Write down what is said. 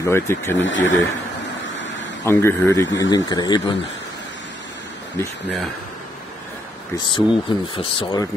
Leute können ihre Angehörigen in den Gräbern nicht mehr besuchen, versorgen.